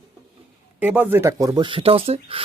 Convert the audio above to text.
এবার যেটা করব সেটা হচ্ছে